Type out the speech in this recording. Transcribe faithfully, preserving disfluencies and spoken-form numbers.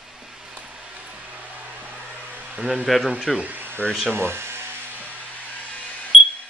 And then bedroom two, very similar.